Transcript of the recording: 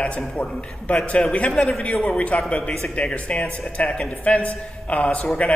That's important. But we have another video where we talk about basic dagger stance, attack, and defense. So we're going to